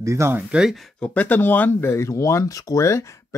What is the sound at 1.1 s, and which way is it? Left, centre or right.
Speech, left.